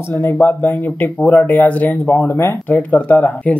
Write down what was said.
लेने के बाद बैंक निफ्टी पूरा डे आज रेंज बाउंड में ट्रेड करता रहा। फिर।